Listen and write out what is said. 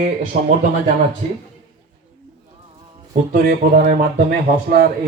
সম্বর্ধনা জানাচ্ছি উত্তরীয় প্রদানের মাধ্যমে হসলার।